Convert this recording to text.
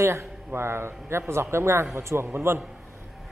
Và ghép dọc ghép ngang và chuồng vân vân.